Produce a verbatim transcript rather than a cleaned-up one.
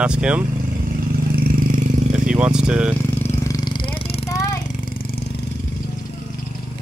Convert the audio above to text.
Ask him if he wants to. Kuya Titay!